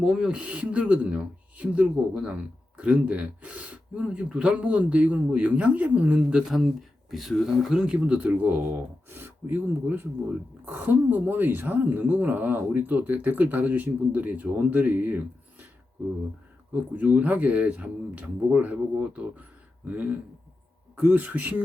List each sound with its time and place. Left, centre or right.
0.0 s a woman's voice: centre
7.1 s a woman's voice: centre; by 9.6 s right
10.7 s a woman's voice: right
16.7 s a woman's voice: right
20.9 s a woman's voice: right